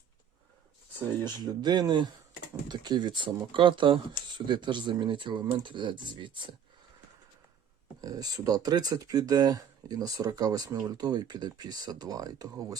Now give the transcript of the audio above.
Цієї ж людини. Такий від самоката. Сюди теж замінити елемент, взяти звідси. Сюди 30 піде, і на 48 вольтовий піде 52. Итого.